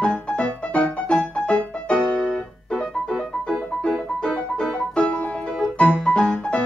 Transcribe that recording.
(no speech)